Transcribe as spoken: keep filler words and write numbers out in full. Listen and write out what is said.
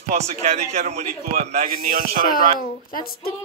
Plus a Candy Cannon would equal a Mega Neon Shadow Dragon. So that's the.